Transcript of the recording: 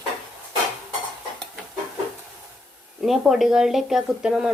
ഇനി ആ പൊടികളുടെയൊക്കെ കുത്തണ.